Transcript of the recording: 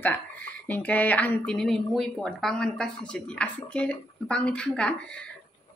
Ta hinkhe ani tini ni mui pot bangmani ta sachidi aswk khe bangwi thangkha.